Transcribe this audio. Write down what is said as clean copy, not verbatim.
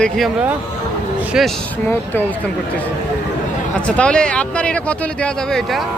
দেখি আমরা শেষ মুহূর্তে অবস্থান করতেছি। আচ্ছা, তাহলে আপনার এটা কত হলে দেওয়া যাবে এটা?